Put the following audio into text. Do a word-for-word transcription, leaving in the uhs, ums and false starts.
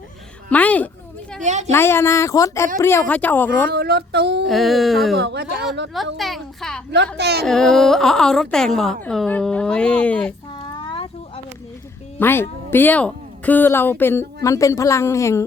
ไม่ ในอนาคตแอดเปรี้ยวเขาจะออกรถ เอารถตู้ เออ เขาบอกว่าจะเอารถ รถแต่งค่ะ รถแต่ง เออเอาเอารถแต่งบอกโอ้ย สาธุเอาแบบนี้พี่เปี้ ไม่เปรี้ยว คือเราเป็นมันเป็นพลังแห่ง